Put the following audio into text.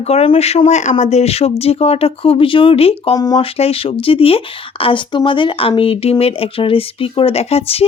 গরমের সময় আমাদের সবজি খাওয়াটা খুবই জরুরি। কম মশলায় সবজি দিয়ে আজ তোমাদের আমি ডিমের একটা রেসিপি করে দেখাচ্ছি।